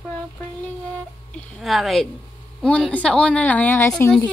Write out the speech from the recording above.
Properly. Bakit? Sa una lang yan kasi hindi.